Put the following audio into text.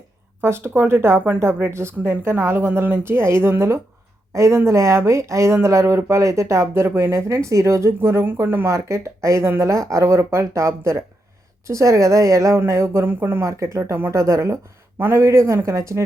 First quality top and top rate చూసుకుంటే కనుక 400 నుంచి 500, 550, 560 రూపాయలు అయితే టాప్ ధర పోయినాయి ఫ్రెండ్స్. ఈరోజు గుర్రంకొండ మార్కెట్ 560 రూపాయలు టాప్ ధర. చూసారు కదా ఎలా ఉన్నాయో గుర్రంకొండ మార్కెట్లో టమోటా ధరలు. మన వీడియో కనుక నచ్చిన.